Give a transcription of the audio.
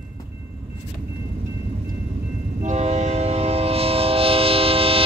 (no speech)